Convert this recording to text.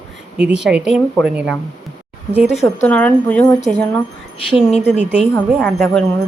দিদির শাড়িটাই আমি পরে নিলাম। যেহেতু সত্যনারায়ণ পুজো হচ্ছে, এই জন্য সিন্নি তো দিতেই হবে। আর দেখো এর মধ্যে।